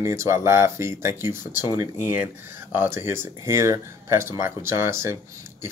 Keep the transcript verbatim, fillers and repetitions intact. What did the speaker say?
Into our live feed. Thank you for tuning in uh, to his hear Pastor Michael Johnson. If